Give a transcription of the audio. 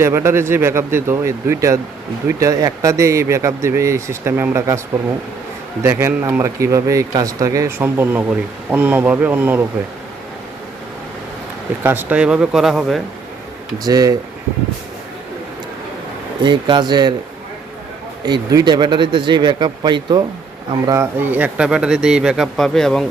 Battery যে backup দিত, এই দুইটা দুইটা একটা দিয়ে এই ব্যাকআপ দিবে, এই সিস্টেমে আমরা কাজ করব। দেখেন আমরা কিভাবে এই কাজটাকে সম্পন্ন করি অন্যভাবে, অন্যরূপে। এই কাজটা এভাবে করা হবে যে এই কাজের এই দুইটা ব্যাটারিতে যে ব্যাকআপ পাইতো, আমরা এই একটা ব্যাটারিতে এই ব্যাকআপ পাবে এবং।